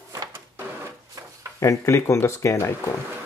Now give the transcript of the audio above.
and click on the scan icon.